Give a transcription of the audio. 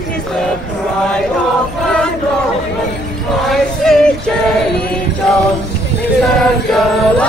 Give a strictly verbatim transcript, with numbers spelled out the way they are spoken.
Is the pride of Llangollen, my sweet Jenny Jones is a girl.